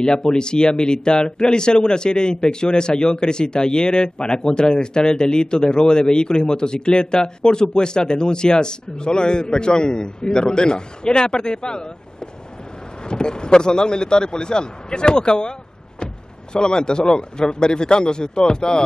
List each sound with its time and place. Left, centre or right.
0.0 s speech: left
16.5 s speech: left